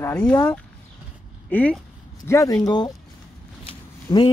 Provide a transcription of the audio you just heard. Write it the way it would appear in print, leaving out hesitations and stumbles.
Y ya tengo mi